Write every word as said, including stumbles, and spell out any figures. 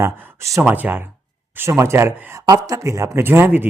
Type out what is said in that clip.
સમાચાર. સમાચાર આપતા પહેલા આપને જણાવી દઈએ.